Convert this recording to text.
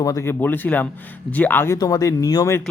তোমাদেরকে বলেছিলাম যে আগে তোমাদের নিয়মের।